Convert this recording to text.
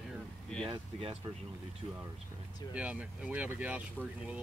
Here. The gas version will do 2 hours, correct? 2 hours. Yeah, and we have a gas version with a